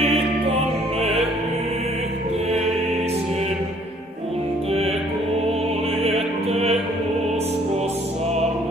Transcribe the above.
Liittonne yhteisen, kun te kuljette uskossa.